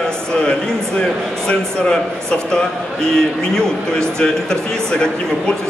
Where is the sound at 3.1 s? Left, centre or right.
Centre.